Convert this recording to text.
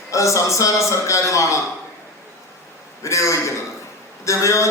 അത് സംസ്ഥാന സർക്കാരുമാണ് വിനിയോഗിക്കുന്നത്.